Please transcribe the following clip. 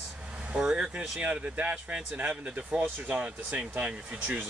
or air conditioning out of the dash vents and having the defrosters on at the same time if you choose.